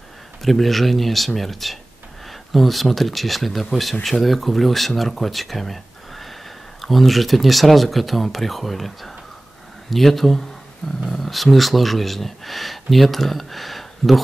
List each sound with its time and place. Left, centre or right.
0.4 s speech: centre